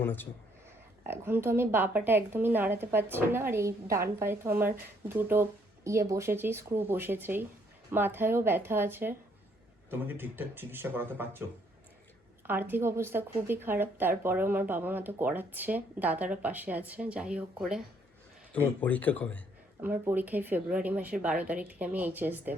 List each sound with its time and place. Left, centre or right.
0.0 s speech: left
1.0 s a woman's voice: right
12.5 s a woman's voice: right; by 17.8 s centre
18.5 s speech: centre
19.8 s a woman's voice: right